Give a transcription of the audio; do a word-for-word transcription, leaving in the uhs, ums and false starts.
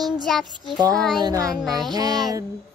Raindrops keep falling on my head.